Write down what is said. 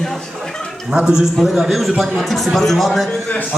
Na tym rzecz polega. Wiem, że pani ma tipsy bardzo ładne.